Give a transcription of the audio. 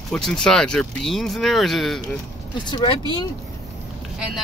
What's inside? Is there beans in there, or is it? It's red bean and.